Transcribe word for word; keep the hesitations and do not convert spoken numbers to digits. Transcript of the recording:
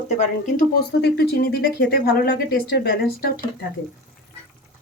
করতে পারেন, কিন্তু পোস্ততে একটু চিনি দিলে খেতে ভালো লাগে, টেস্টের ব্যালেন্সটাও ঠিক থাকে।